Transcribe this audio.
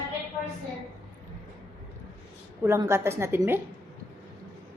100%. Kulang gatas natin, Mer.